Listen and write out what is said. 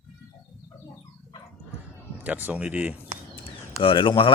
จัดทรงดีๆ ก็เดี๋ยวลงมาข้าง